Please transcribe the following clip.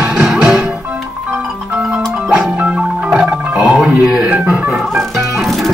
Oh yeah.